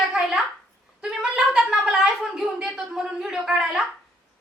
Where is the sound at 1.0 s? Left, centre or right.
Centre.